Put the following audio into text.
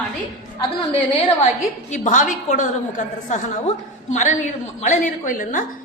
ಮಾಡಿ ಅದನ್ನು ನೇರವಾಗಿ ಈ ಬಾವಿಗೆ ಕೊಡೋದ್ರ ಮುಖಾಂತರ ಸಹ ನಾವು ಮಳೆ ನೀರು ಕೊಯ್ಲನ್ನು.